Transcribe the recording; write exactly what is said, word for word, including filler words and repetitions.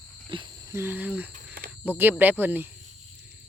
บ่เก็บได้เพิ่นนี่